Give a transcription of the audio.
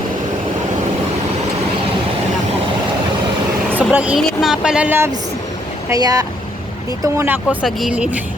Sobrang init, mga palalabs. Kaya dito muna ako sa gilid.